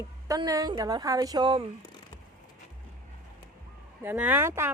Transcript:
ต้นหนึ่งเดี๋ยวเราพาไปชม เดี๋ยวนะตาม